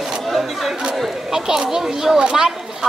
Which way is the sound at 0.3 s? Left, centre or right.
Centre.